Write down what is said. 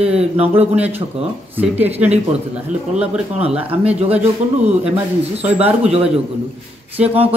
ନଙ୍ଗଳକୁଣିଆ ଛକ, ସେଇଠି ଆକ୍ସିଡେଣ୍ଟ ହେଇ ପଡ଼ିଥିଲା। ହେଲେ ପଡ଼ିଲା ପରେ କ'ଣ ହେଲା, ଆମେ ଯୋଗାଯୋଗ କଲୁ ଏମର୍ଜେନ୍ସି 112କୁ ଯୋଗାଯୋଗ କଲୁ। ସେ କ'ଣ?